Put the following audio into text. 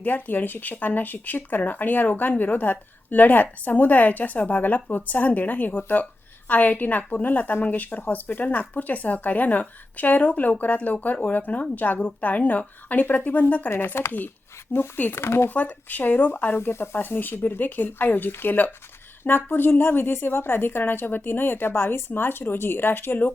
विद्यार्थी आणि शिक्षकांना शिक्षित करणं आणि या रोगांविरोधात लढ्यात समुदायाच्या सहभागाला प्रोत्साहन देणं हे होतं. आयआयटी नागपूरनं लता मंगेशकर हॉस्पिटल नागपूरच्या सहकार्यानं क्षयरोग लवकरात लवकर ओळखणं, जागरूकता आणणं आणि प्रतिबंध करण्यासाठी नुकतीच मोफत क्षयरोग आरोग्य तपासणी शिबिर देखील आयोजित केलं. नागपूर जिल्हा विधी सेवा प्राधिकरणाच्या वतीनं येत्या 22 मार्च रोजी राष्ट्रीय लोक